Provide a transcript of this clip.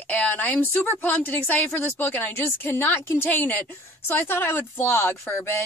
And I'm super pumped and excited for this book, and I just cannot contain it. So I thought I would vlog for a bit.